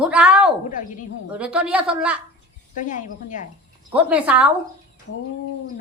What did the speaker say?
ขุดเอา ขุดเอาอยู่ในหู เออ เดี๋ยวตัวเดียวเท่านั้นละ ตัวใหญ่บ่คุณยาย กบแม่สาว โอ้